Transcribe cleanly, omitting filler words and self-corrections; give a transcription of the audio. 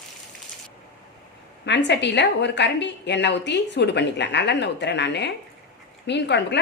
மண் சட்டியில் ஒரு கரண்டி எண்ணெய் ஊற்றி சூடு பண்ணிக்கலாம். நல்லெண்ணெய் ஊற்றுறேன் நான். மீன் குழம்புக்குலாம்.